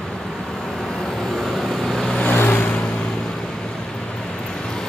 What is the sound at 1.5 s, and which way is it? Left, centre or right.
Vehicle, centre.